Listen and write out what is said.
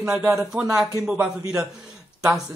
Werde von einer Akimbo-Waffe wieder. Das